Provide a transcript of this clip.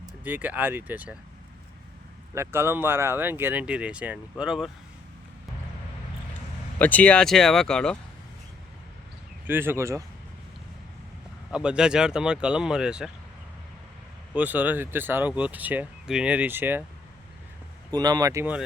જે કે આ રીતે છે. એટલે કલમવાળા આવે ને, ગેરંટી રહેશે એની, બરાબર. પછી આ છે એવાકાડો, જોઈ શકો છો. આ બધા ઝાડ તમારે કલમમાં રહેશે. બહુ સરસ રીતે સારો ગ્રોથ છે, ગ્રીનરી છે, પૂના માટીમાં.